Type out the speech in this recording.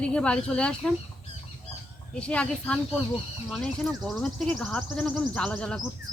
এদিকে বাড়ি চলে আসলাম, এসে আগে স্নান করবো, মানে যেন গরমের থেকে গা হাত পা যেন কেমন জ্বালা জ্বালা করছে।